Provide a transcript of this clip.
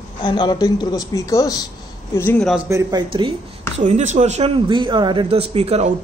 and alerting through the speakers using Raspberry Pi 3. So in this version we are added the speaker output.